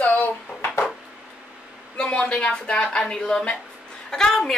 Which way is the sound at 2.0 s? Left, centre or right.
Left.